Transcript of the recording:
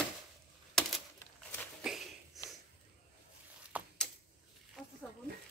कस्तो छ?